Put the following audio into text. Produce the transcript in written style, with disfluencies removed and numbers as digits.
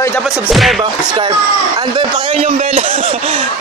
Ay, dapat subscribe ah. Subscribe. And then, pakiyon yung bell.